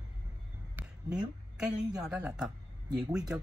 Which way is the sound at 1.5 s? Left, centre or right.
Centre.